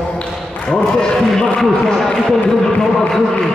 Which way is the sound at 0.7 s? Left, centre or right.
Centre.